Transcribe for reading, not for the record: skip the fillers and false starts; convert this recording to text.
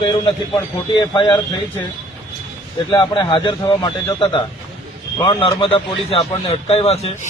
કર્યું નથી, પણ ખોટી એફઆઈઆર થઈ છે એટલે આપણે હાજર થવા માટે જતા હતા, પણ નર્મદા પોલીસે આપણને અટકાવ્યા છે.